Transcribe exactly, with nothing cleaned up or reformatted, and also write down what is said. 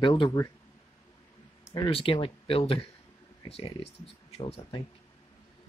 Builder. There's a game like Builder. Actually, it is these controls, I think.